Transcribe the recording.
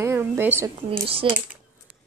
I am basically sick.